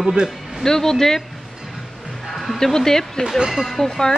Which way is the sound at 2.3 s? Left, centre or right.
Centre.